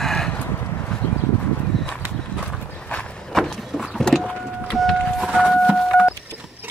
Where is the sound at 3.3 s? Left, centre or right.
Centre.